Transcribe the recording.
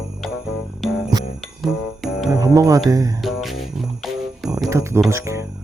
응, 밥 먹어야 돼. 응. 이따 또 놀아줄게.